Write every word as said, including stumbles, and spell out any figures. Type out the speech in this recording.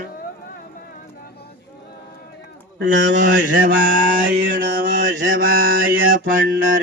नमो शिवाय, नमो शिवाय. पंढरी.